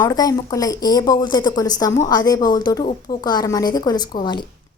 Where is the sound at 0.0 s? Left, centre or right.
Centre.